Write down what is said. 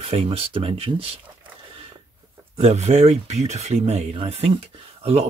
Famous dimensions. They're very beautifully made, and I think a lot of